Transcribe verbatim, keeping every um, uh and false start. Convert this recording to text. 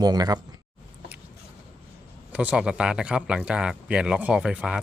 โมงนะครับ ทดสอบสตาร์ทนะครับ หลังจากเปลี่ยนล็อกคอไฟฟ้า